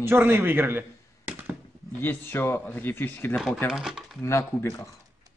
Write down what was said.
Черные выиграли. Есть еще такие фишечки для покера на кубиках.